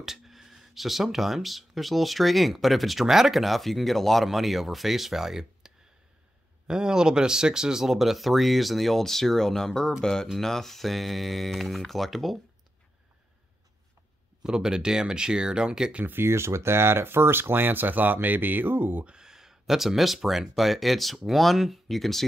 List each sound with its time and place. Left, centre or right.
0.0 s speech: centre
6.7 s speech: centre
14.4 s speech: centre
16.1 s speech: right
19.0 s speech: centre